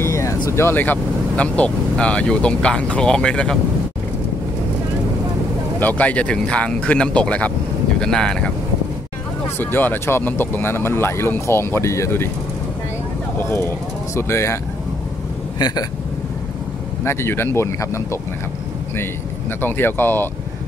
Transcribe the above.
นี่สุดยอดเลยครับ น้ำตกอยู่ตรงกลางคลองเลยนะครับ เราใกล้จะถึงทางขึ้นน้ำตกแล้วครับ อยู่ด้านหน้านะครับ สุดยอดอะชอบน้ำตกตรงนั้นอะมันไหลลงคลองพอดีอะดูดิ โอ้โห สุดเลยฮะ น่าจะอยู่ด้านบนครับน้ำตกนะครับ นี่นักท่องเที่ยวก็